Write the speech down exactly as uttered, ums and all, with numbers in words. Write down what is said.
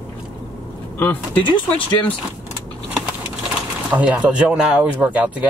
Mm. Did you switch gyms? Oh yeah. So Joe and I always work out together.